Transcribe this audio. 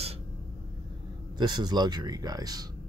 This is luxury, guys.